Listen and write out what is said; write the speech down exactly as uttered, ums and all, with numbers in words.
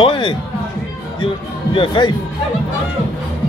Hoi. Je, je vijf.